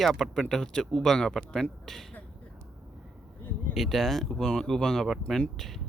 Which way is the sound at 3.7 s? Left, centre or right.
Centre.